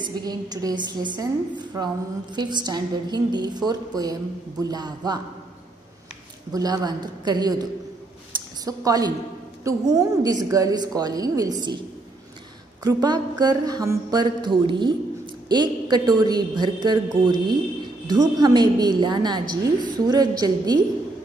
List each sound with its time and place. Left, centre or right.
0.0 s a woman's voice: centre
6.5 s a woman's voice: centre
8.6 s a woman's voice: centre
12.8 s a woman's voice: centre